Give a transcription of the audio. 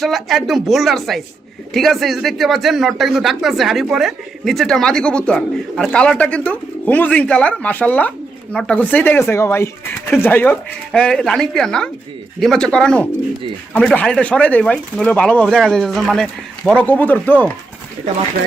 একদম boulder size, ঠিক আছে? এই যে দেখতে পাচ্ছেন, নটটা কিন্তু ডাকতেছে হাড়ি পরে, নিচেটা মাদি কবুতর, আর কালারটা কিন্তু হুমুজিং কালার মাশাল্লাহ। নটটা খুব সেই গেছে গো ভাই। যাই হোক, রানিং পিয়ার না? ডিম বাচ্চা করানো? জি। আমি একটু হাড়িটা সরাই দেই ভাই, নইলে ভালোভাবে দেখা যায়, মানে বড় কবুতর তো। এটা মাত্র।